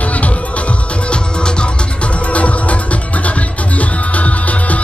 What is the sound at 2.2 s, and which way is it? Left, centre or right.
Music, left.